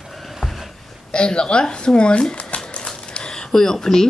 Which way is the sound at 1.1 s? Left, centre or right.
Left.